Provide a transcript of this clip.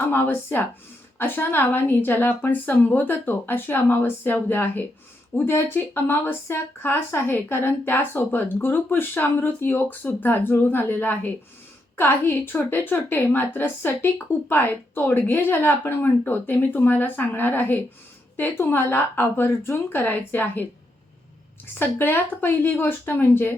अमावस्या अशा नावाने ज्याला आपण संबोधतो अशी अमावस्या उद्या आहे. उद्याची अमावस्या खास आहे, कारण त्यासोबत गुरुपुष्यामृत योग सुद्धा जुळून आलेला आहे. काही छोटे छोटे मात्र सटीक उपाय, तोडगे ज्याला आपण म्हणतो, ते मी तुम्हाला सांगणार आहे. ते तुम्हाला आवर्जून करायचे आहेत. सगळ्यात पहिली गोष्ट म्हणजे